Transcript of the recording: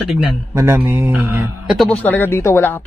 Tignan. Malamig. Yan. Ito, boss, talaga dito wala ka.